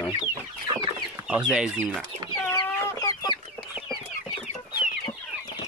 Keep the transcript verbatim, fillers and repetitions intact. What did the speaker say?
Ó o Zezinho lá.